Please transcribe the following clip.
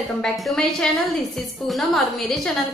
Welcome back to my channel, this is Poonam. और मेरे channel